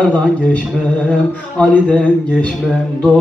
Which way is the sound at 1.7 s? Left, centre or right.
Left.